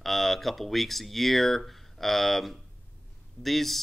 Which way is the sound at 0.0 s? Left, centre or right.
Centre.